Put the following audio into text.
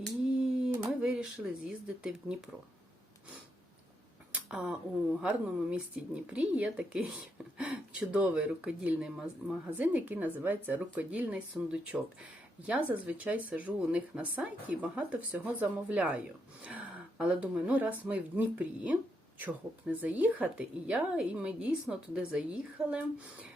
І ми вирішили з'їздити в Дніпро. А у гарному місті Дніпрі є такий чудовий рукодільний магазин, який називається "Рукодільний сундучок". Я зазвичай сижу у них на сайті і багато всього замовляю. Але думаю, ну раз ми в Дніпрі, чого б не заїхати? І ми дійсно туди заїхали.